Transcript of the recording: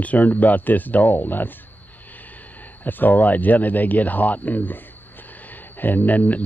Concerned about this at all. That's all right. Generally they get hot and then